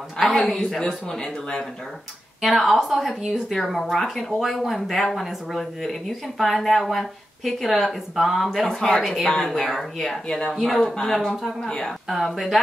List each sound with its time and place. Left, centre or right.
0.2 s a man's voice: centre
2.4 s speech: centre
8.6 s speech: centre
10.2 s speech: centre
10.5 s speech: centre